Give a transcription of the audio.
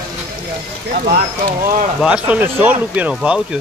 1216 રૂપિયાનો ભાવ થયો.